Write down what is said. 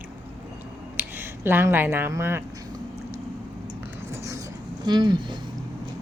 ล้างหลายน้ำมาก